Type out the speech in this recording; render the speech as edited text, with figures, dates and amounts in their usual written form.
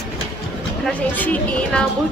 Pra gente ir na hamburgueria.